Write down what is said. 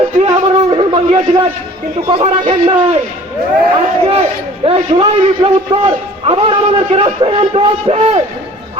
দিয়ে আমার অনশন ভাঙিয়েছিলেন, কিন্তু কথা রাখেন নাই। আজকে এই জুলাই বিপ্লব উত্তর আবার আমাদেরকে রাস্তায় নামতে হচ্ছে।